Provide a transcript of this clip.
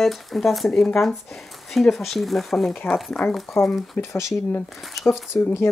Und das sind eben ganz viele verschiedene von den Kerzen angekommen mit verschiedenen Schriftzügen. Hier.